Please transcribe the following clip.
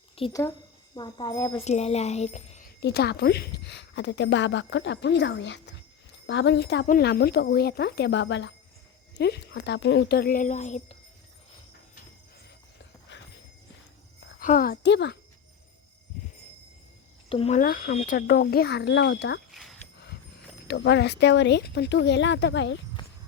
तिथं म्हाताऱ्या बसलेल्या आहेत. तिथं आपण आता त्या बाबाकडं आपण जाऊयात. बाबा नुसतं आपण लांबून बघूयात हा त्या बाबाला. आता आपण उतरलेलो आहेत. हा ते बा तुम्हाला आमचा डॉगी हरला होता, तो पण रस्त्यावर आहे, पण तू गेला आता बाहेर.